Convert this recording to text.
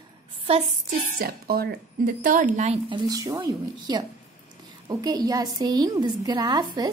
First step, or in the third line, I will show you here. Okay, you are saying this graph is